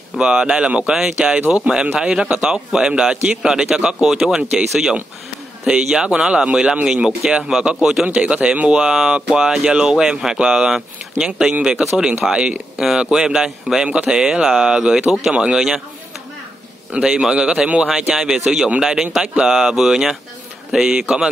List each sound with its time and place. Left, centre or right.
0.2 s speech: centre
13.8 s speech: right
16.9 s speech: centre
18.1 s speech: centre